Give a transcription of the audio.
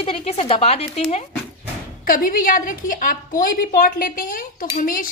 तरीके से दबा देते हैं। कभी भी याद रखिए, आप कोई भी पॉट लेते हैं तो हमेशा।